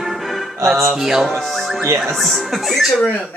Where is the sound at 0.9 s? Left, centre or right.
Centre.